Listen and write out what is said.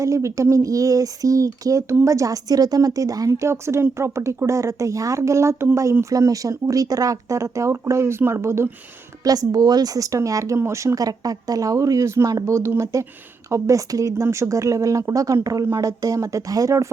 ಅಲ್ಲಿ vitamin A, C, K ತುಂಬ ಜಾಸ್ತಿ ಇರುತ್ತೆ ಮತ್ತು ಇದು ಆ್ಯಂಟಿ ಆಕ್ಸಿಡೆಂಟ್ ಪ್ರಾಪರ್ಟಿ ಕೂಡ ಇರುತ್ತೆ. ಯಾರಿಗೆಲ್ಲ ತುಂಬ ಇನ್ಫ್ಲಮೇಷನ್, ಉರಿ ಥರ ಆಗ್ತಾ ಇರುತ್ತೆ, ಅವ್ರು ಕೂಡ ಯೂಸ್ ಮಾಡ್ಬೋದು. Plus bowel system, ಯಾರಿಗೆ ಮೋಷನ್ ಕರೆಕ್ಟ್ ಆಗ್ತಾಯಿಲ್ಲ ಅವ್ರು ಯೂಸ್ ಮಾಡ್ಬೋದು. ಮತ್ತು ಒಬ್ವಿಯಸ್ಲಿ ಇದು ನಮ್ಮ ಶುಗರ್ ಲೆವೆಲ್ನ ಕೂಡ ಕಂಟ್ರೋಲ್ ಮಾಡುತ್ತೆ ಮತ್ತು ಥೈರಾಯ್ಡ್.